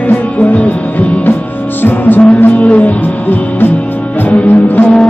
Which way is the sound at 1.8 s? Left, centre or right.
Left.